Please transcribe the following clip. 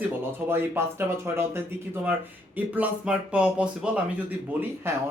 অথবা এই 5টা বা 6টা অধ্যায় দিয়ে কি তোমার A+ mark পাওয়া পসিবল? আমি যদি বলি হ্যাঁ।